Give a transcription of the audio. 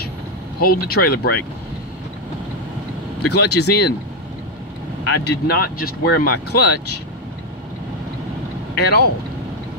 Hold the trailer brake. The clutch is in. I did not just wear my clutch at all.